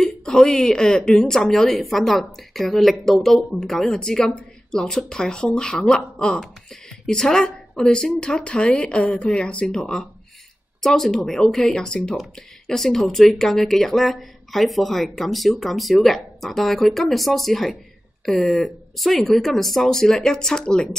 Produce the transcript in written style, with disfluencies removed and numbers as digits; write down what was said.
可以短暫有啲反彈，其實佢力度都唔夠，因為資金流出太兇狠啦啊！而且咧，我哋先睇一睇佢嘅日線圖啊，周線圖未 OK，日線圖最近嘅幾日咧，喺貨係減少減少嘅啊，但係佢今日收市係雖然佢今日收市咧1707。